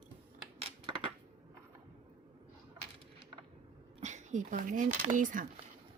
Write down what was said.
이번엔 이상.